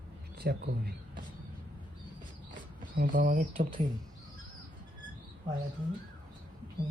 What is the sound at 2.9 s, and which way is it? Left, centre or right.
Speech, right.